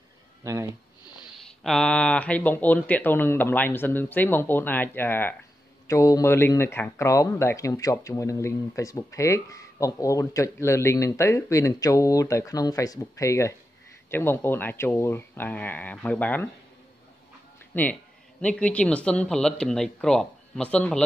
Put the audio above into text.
ហ្នឹងហើយ។ ហើយបងប្អូនទាក់ទងនឹងតម្លៃម៉ាស៊ីនផ្សេងបងប្អូនអាចចូលមើល link នៅខាងក្រោមដែលខ្ញុំភ្ជាប់ជាមួយនឹង link Facebook page បងប្អូនចុចលើ link ហ្នឹងទៅវានឹងចូលទៅក្នុង Facebook page ហើយអញ្ចឹងបងប្អូនអាចចូលមើលបាន។នេះគឺជាម៉ាស៊ីនផលិតចំណីគ្រាប់ម៉ាស៊ីនផលិត។